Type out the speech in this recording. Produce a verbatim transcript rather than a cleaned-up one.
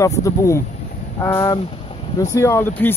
Off of the boom. Um, you'll see all the pieces.